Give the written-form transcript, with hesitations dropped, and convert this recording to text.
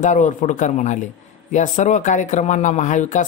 आमदार वरपुडकर म्हणाले. या सर्व कार्यक्रमांना महाविकास.